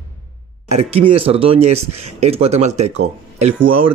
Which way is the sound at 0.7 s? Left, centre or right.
Centre.